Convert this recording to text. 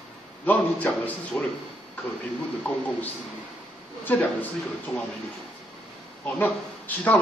然后你讲的是所谓的可评论的公共事务，这两个是一个很重要的一个准则。哦，那其他的。